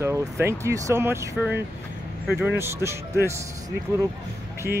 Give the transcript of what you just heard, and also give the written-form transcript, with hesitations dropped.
So thank you so much for joining us this sneak little peek.